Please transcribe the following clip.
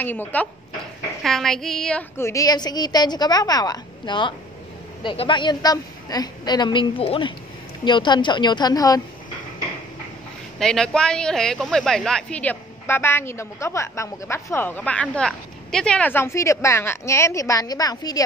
Nghìn một cốc. Hàng này ghi gửi đi em sẽ ghi tên cho các bác vào ạ. Đó. Để các bác yên tâm. Đây là Minh Vũ này. Nhiều thân, chậu nhiều thân hơn. Đấy, nói qua như thế có 17 loại phi điệp 33.000 đồng một cốc ạ, bằng một cái bát phở các bạn ăn thôi ạ. Tiếp theo là dòng phi điệp bảng ạ. Nhà em thì bán cái bảng phi điệp.